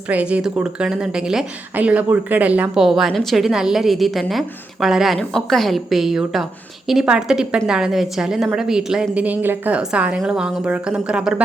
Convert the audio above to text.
Spray ചെയ്ത് കൊടുക്കുകയാണെന്നുണ്ടെങ്കിൽ അതിലുള്ള പുഴുക്കേടെല്ലാം പോവാനും ചെടി നല്ല രീതിയിൽ തന്നെ വളരാനും ഒക്കെ ഹെൽപ്പ് ചെയ്യും കേട്ടോ. ഇനിയിപ്പോൾ അടുത്ത ടിപ്പ് എന്താണെന്ന് വെച്ചാൽ, നമ്മുടെ വീട്ടിൽ എന്തിനെങ്കിലൊക്കെ സാധനങ്ങൾ വാങ്ങുമ്പോഴൊക്കെ നമുക്ക് റബ്ബർ